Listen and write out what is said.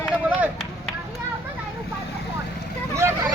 બોલાય. નહીં આવતો, નહીં ઉપાડતો ફોન.